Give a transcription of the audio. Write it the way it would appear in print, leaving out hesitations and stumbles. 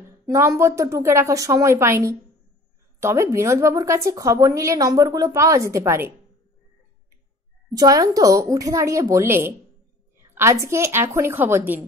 নম্বর তো টুকে রাখার সময় পাইনি। তবে বিনোদবাবুর কাছে খবর নিলে নম্বরগুলো পাওয়া যেতে পারে। জয়ন্ত উঠে দাঁড়িয়ে বললে, আজকে এখনই খবর দিন।